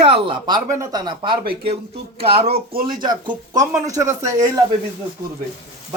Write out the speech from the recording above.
আল্লাহ পারবে না তা না, পারবে, কিন্তু কারো কলিজা খুব কম মানুষের আছে এই লাভে বিজনেস করবে।